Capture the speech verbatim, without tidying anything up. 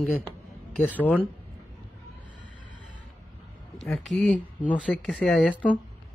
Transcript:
Qué son. Aquí no sé qué sea esto.